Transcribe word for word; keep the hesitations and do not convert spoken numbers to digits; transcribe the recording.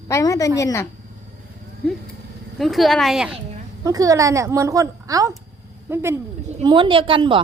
ไปไหมตอนเย็นน่ะหึมันคืออะไรอ่ะ มันคืออะไรเนี่ย เหมือนคน เอ้า มันเป็นม้วนเดียวกันบ่